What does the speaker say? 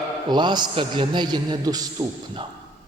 Ласка для неї недоступна.